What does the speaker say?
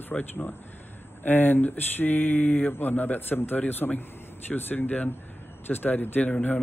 Rach and I. And she, I don't know, about 7:30 or something, she was sitting down, just ate her dinner, and her and